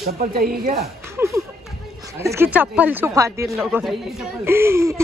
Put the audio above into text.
चप्पल चाहिए क्या? इसकी चप्पल छुपा दी इन लोगों ने।